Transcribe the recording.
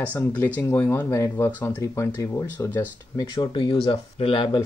Has some glitching going on when it works on 3.3 volts, so just make sure to use a reliable